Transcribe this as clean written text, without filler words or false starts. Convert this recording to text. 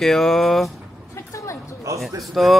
게요. 살짝만 이쪽으로. 예, 스톱.